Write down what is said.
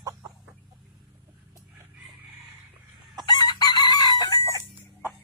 (no speech)